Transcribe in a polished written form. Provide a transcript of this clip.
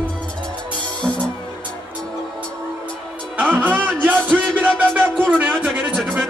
Nja tuyimbira Bebe Cool naye ategere kye tugenda.